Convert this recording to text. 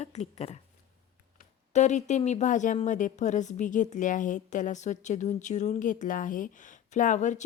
Click करा. तर इथे मी भाज्यांमध्ये फरसबी घेतले आहे, त्याला स्वच्छ धुवून चिरून घेतलं आहे. फ्लावरचे.